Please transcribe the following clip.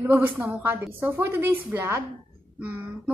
Lumabas na mukha din. So, for today's vlog,